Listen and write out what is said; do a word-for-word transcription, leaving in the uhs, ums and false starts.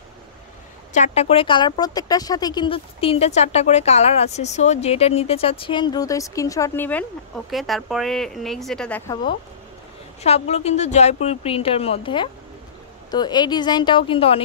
চারটা করে কালার, প্রত্যেকটার সাথে কিন্তু তিনটা চারটা করে কালার আছে। সো যেটা নিতে চাচ্ছেন দ্রুত স্ক্রিনশট নেবেন। ওকে, তারপরে নেক্সট যেটা দেখাবো, সবগুলো কিন্তু জয়পুরি প্রিন্টের মধ্যে। তো এই ডিজাইনটাও কিন্তু অনেক।